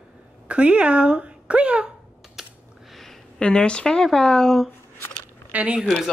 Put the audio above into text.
Cleo, Cleo. And there's Pharaoh. Anywho,